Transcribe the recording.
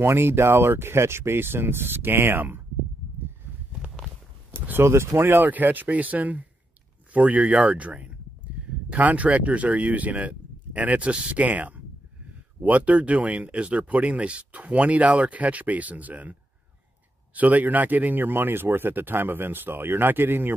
$20 catch basin scam. So this $20 catch basin for your yard drain. Contractors are using it, and it's a scam. What they're doing is they're putting these $20 catch basins in so that you're not getting your money's worth at the time of install. You're not getting your